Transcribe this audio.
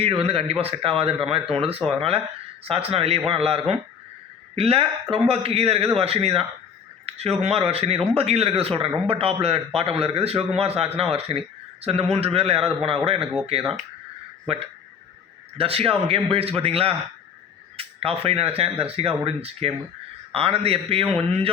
வீடு வந்து கண்டிப்பாக செட் ஆகாதுன்ற மாதிரி தோணுது. ஸோ அதனால் சாச்சனா வெளியே போனால் நல்லாயிருக்கும். இல்லை ரொம்ப கீழே இருக்கிறது வர்ஷினி தான். சிவகுமார், வர்ஷினி ரொம்ப கீழே இருக்கிறது சொல்கிறேன். ரொம்ப டாப்பில் பாட்டமில் இருக்கிறது சிவகுமார், சாச்சனா, வர்ஷினி. ஸோ இந்த 3 பேரில் யாராவது போனால் கூட எனக்கு ஓகே தான். பட் தர்ஷிகா அவங்க கேம் போயிடுச்சு பார்த்தீங்களா? டாப் 5 நினச்சேன், தர்ஷிகா முடிஞ்சிச்சு கேமு. ஆனந்த் எப்பயும் கொஞ்சம்.